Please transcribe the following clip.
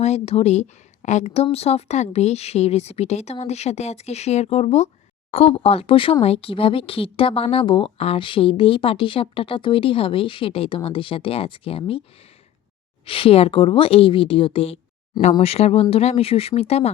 ধরে একদম সফট থাকবে সেই রেসিপিটাই তোমাদের সাথে আজকে শেয়ার করব। খুব অল্প সময় কিভাবে ক্ষীরটা বানাবো আর সেই দিয়েই পাটিসাপটাটা তৈরি হবে সেটাই তোমাদের সাথে আজকে আমি শেয়ার করব এই ভিডিওতে। নমস্কার বন্ধুরা, আমি সুস্মিতা।